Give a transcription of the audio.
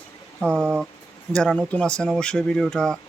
যারা নতুন আছেন অবশ্যই ভিডিওটা।